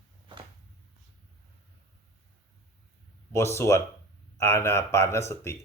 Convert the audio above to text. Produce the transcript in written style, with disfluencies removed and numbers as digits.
บทสวดอานาปานสติ